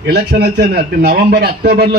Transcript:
Election వచ్చే November అక్టోబర్లో.